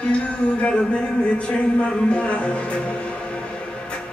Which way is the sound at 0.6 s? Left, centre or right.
Left.